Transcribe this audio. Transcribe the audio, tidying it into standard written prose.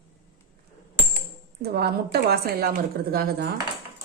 இந்த முட்டை வாசனை இல்லாமல் இருக்கிறதுக்காக தான்.